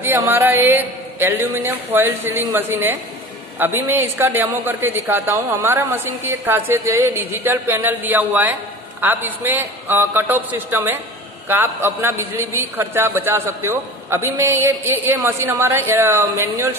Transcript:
जी हमारा ये aluminium foil sealing machine है। अभी मैं इसका डेमो करके दिखाता हूँ। हमारा मशीन की एक खासियत है, ये डिजिटल पैनल दिया हुआ है। आप इसमें cut off system है, आप अपना बिजली भी खर्चा बचा सकते हो। अभी मैं ये मशीन हमारा मैनुअल।